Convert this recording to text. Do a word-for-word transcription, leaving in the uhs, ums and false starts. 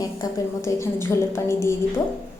এক কাপের মতো এখানে ঝোলের পানি দিয়ে দিব।